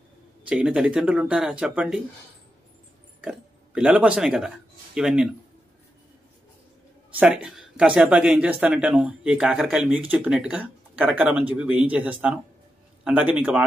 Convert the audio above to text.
చేయని తల్లిదండ్రులు ఉంటారా చెప్పండి కదా? పిల్లల కోసమే కదా ఇవన్నీ. సరే, కాసేపాగా ఏం చేస్తానంటాను, ఈ కాకరకాయలు మీకు చెప్పినట్టుగా కరకరమని చెప్పి వేయించేసేస్తాను. అందాక మీకు.